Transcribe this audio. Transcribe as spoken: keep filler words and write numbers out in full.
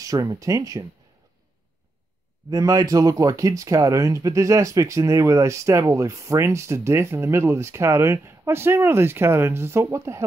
Attention. They're made to look like kids' cartoons, but there's aspects in there where they stab all their friends to death in the middle of this cartoon. I seen one of these cartoons and thought, what the hell?